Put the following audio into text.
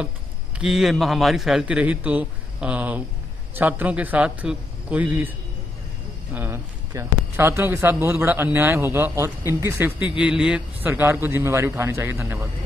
की ये महामारी फैलती रही तो छात्रों के साथ कोई भी छात्रों के साथ बहुत बड़ा अन्याय होगा और इनकी सेफ्टी के लिए सरकार को जिम्मेवारी उठानी चाहिए। धन्यवाद।